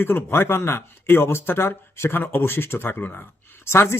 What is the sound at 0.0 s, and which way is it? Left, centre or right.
Speech, left.